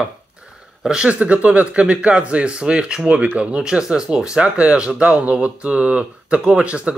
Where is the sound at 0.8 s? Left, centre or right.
Centre.